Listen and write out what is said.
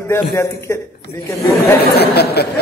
Them their ticket. They can go back.